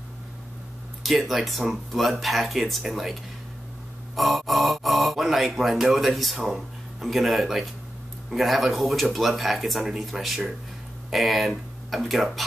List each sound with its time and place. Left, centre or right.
1.0 s speech: centre